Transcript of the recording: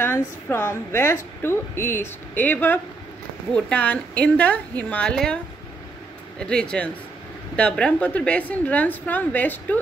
Runs from west to east above Bhutan in the Himalaya regions. The Brahmaputra basin runs from west to